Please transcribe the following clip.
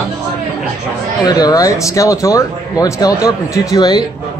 Over to the right, Skeletor, Lord Skeletor from 228.